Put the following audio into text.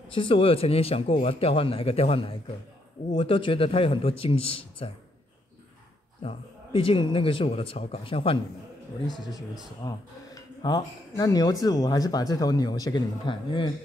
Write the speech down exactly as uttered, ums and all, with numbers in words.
其实我有曾经想过，我要调换哪一个，调换哪一个，我都觉得它有很多惊喜在啊。毕竟那个是我的草稿，现在换你们，我的意思就是如此啊。好，那牛字我还是把这头牛写给你们看，因为。